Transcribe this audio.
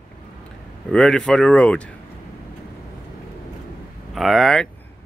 Ready for the road. All right.